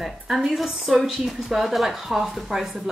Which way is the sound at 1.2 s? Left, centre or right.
Centre.